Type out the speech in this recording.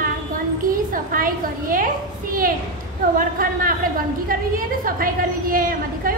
ગંદકી સફાઈ કરીએ છીએ. તો વર્ગખંડમાં આપણે ગંદકી કરવી જોઈએ કે સફાઈ કરવી જોઈએ? એમાંથી કયું?